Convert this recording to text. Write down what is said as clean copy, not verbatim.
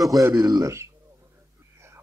Koyabilirler.